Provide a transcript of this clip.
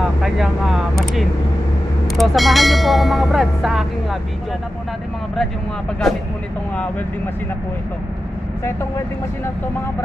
Kanyang machine. So samahan niyo po ako mga brad sa aking video. Na po natin mga brad yung paggamit po nitong welding machine na po ito. So itong welding machine na ito mga brad,